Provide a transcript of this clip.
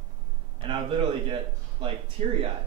And I would literally get like teary-eyed.